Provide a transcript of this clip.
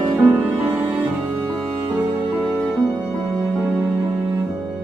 (no speech)